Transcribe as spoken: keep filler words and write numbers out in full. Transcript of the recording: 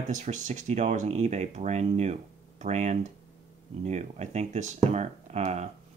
This for sixty dollars on eBay, brand new, brand new. I think this M R, uh,